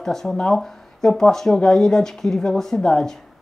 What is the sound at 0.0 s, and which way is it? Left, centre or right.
Speech, centre.